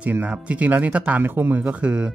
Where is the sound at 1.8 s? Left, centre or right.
Centre.